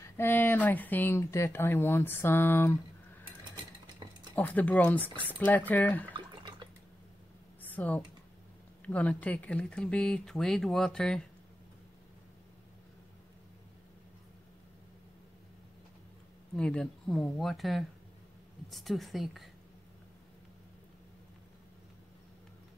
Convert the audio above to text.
And I think that I want some of the bronze splatter. So I'm gonna take a little bit with water. Need more water, it's too thick.